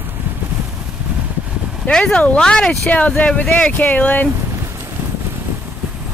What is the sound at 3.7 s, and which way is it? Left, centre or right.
Speech, left.